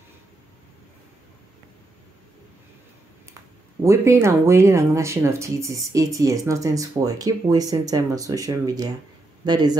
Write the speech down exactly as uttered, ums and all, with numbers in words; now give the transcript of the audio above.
Weeping and wailing and gnashing of teeth is eight years, nothing spoiled. Keep wasting time on social media. That is.